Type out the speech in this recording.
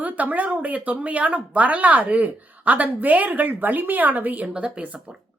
தமிழருடைய தொன்மையான வரலாறு, அதன் வேர்கள் வலிமையானவை என்பதை பேச போறோம்.